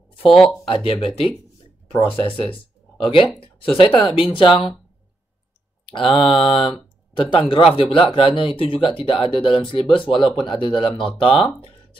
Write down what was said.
For adiabatic processes. Okay, so saya tak nak bincang tentang graf dia pula kerana itu juga tidak ada dalam syllabus walaupun ada dalam nota.